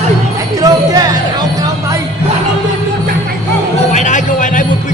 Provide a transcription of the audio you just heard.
ជ្រោកចេះអោក្រោមដៃ វាយដៃ ក៏វាយដៃមួយពីរ។